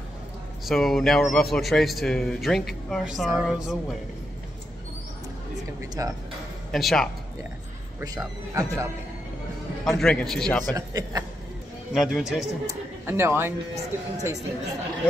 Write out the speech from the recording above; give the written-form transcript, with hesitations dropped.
So now we're at Buffalo Trace to drink our sorrows away. It's going to be tough. And shop. Yeah, we're shopping. I'm shopping. I'm drinking, she's shopping. Yeah. Not doing tasting? No, I'm skipping tasting this time.